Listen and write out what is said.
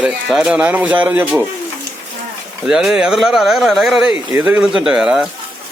సాయిరాం నాయనమ్మకి సాయిరాం చెప్పు. అదే ఎదురులారా, లేగరా లేగరా రే, ఎదురుగా నుంచుంటావారా?